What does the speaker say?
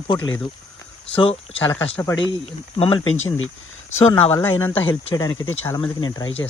Support లేదు. So చాలా కష్టపడి మమ్మల్ని పెంచింది. సో నా వల్ల అయినంత హెల్ప్ చేయడానికైతే చాలామందికి నేను ట్రై చేస్తాను.